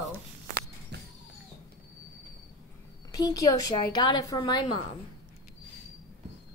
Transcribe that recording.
Pink Yoshi, I got it for my mom.